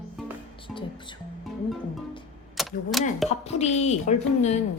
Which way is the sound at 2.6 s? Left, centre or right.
Centre.